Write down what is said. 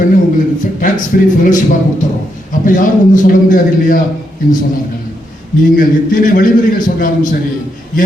பண்ணி உங்களுக்கு tax free ஃபெலோஷிப்பாக கொடுத்துட்றோம். அப்போ யாரும் ஒன்றும் சொல்ல முடியாது இல்லையா என்று சொன்னார்கள். நீங்கள் எத்தனை வழிமுறைகள் சொன்னாலும் சரி.